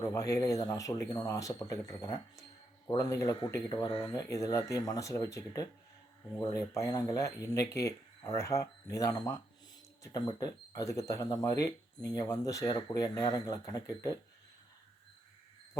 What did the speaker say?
ஒரு வகையில் இதை நான் சொல்லிக்கணும்னு ஆசைப்பட்டுக்கிட்டு இருக்கிறேன். குழந்தைங்களை கூட்டிக்கிட்டு வரவங்க இது எல்லாத்தையும் மனசில் வச்சுக்கிட்டு உங்களுடைய பயணங்களை இன்றைக்கி அழகாக நிதானமாக திட்டமிட்டு அதுக்கு தகுந்த மாதிரி நீங்கள் வந்து சேரக்கூடிய நேரங்களை கணக்கிட்டு.